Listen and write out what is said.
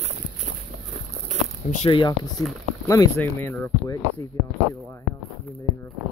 I'm sure y'all can see. Let me zoom in real quick, see if y'all see the lighthouse. Zoom it in real quick.